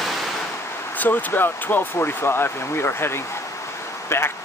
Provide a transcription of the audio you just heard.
So it's about 12:45 and we are heading back.